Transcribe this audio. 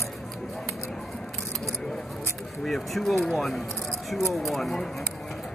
So we have 201, 201.